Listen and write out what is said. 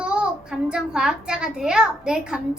감정 과학자가 되어 내 감정.